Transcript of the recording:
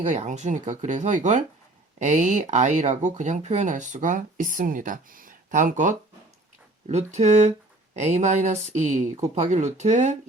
양수니까. 그래서 이걸 ai라고 그냥 표현할 수가 있습니다. 다음 것 루트 a-2 곱하기 루트.